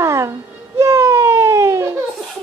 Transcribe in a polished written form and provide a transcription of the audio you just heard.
Yay!